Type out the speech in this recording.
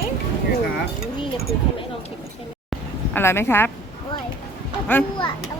ครับ นี่ในปูใช่ไหมลองชิมใช่ไหม อร่อยไหมครับ โอ้ย เฮ้ย ปูอ่ะ